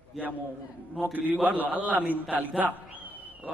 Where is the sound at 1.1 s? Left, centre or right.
Right.